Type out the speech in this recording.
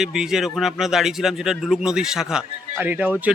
ব্রিজের ওখানে আপনারা দাঁড়িয়েছিলাম, সেটা ডুলুং নদীর শাখা, আর এটা হচ্ছে।